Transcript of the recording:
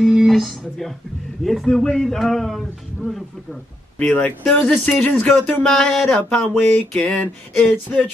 Let's go. It's the way. Be like, those decisions go through my head upon waking. It's the